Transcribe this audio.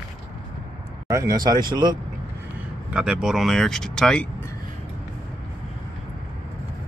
All right, and that's how they should look. Got that bolt on there extra tight.